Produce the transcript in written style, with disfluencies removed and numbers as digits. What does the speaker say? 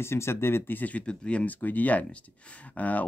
79 тисяч від підприємницької діяльності.